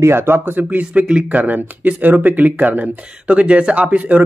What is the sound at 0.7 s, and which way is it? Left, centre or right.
Speech, right.